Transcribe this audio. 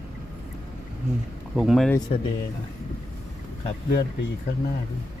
คงไม่ได้แสดง ขับเลื่อนไปอีกข้างหน้าด้วย